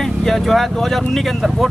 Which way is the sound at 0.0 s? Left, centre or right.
Centre.